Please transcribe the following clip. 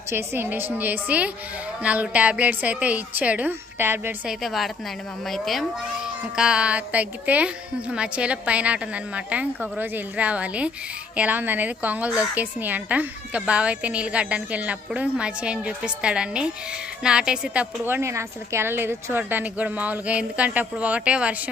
చేసి ఇంజక్షన్ చేసి 4 ట్యాబ్లెట్స్ అయితే ఇచ్చాడు. ట్యాబ్లెట్స్ అయితే వాడుతుందండి మా అమ్మ అయితే. ఇంకా తగ్గితే మా చేలో పైన ఉందన్నమాట. ఇంకొక రోజు వెళ్ళి రావాలి, ఎలా ఉందనేది. కొంగలు దొక్కేసినాయి అంట. ఇంకా బావ అయితే నీళ్ళు కట్టడానికి వెళ్ళినప్పుడు మా చేను చూపిస్తాడండి. నాటేసేటప్పుడు కూడా నేను అసలు వెళ్ళలేదు చూడడానికి కూడా మామూలుగా, ఎందుకంటే అప్పుడు ఒకటే వర్షం.